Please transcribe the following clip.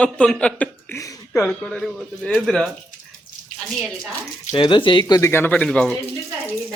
వస్తున్నట్టు కడుక్కోవడానికి పోతుంది. ఏదిరా? ఏదో చెయ్యి కొద్ది కనపడింది బాబు.